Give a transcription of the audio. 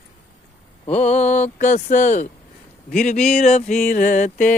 हो कस भिरभिर फिरते.